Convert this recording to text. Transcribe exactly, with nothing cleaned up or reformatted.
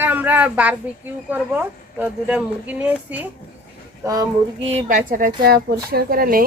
আমরা বারবিকিউ করব। তো দুটা মুরগি নিয়েছি, তো মুরগি বাচ্চা টাচ্চা পরিষ্কার করে নেই।